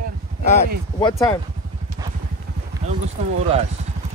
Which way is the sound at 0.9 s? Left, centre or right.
Centre.